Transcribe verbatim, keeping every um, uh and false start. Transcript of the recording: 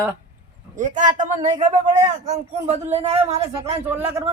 એક આ તમને નહીં ખબર પડે, આ કંકુન બધું લઈને આવ્યો, મારે સકલાને ચોલ્લા કરવા.